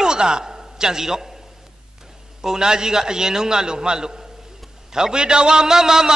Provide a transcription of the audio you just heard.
ဖို့သာကြံစီတော့ ပုဏ္ဏားကြီးက အရင်တုန်းကလိုမှတ်လို့ ဌပေတွာ မမမ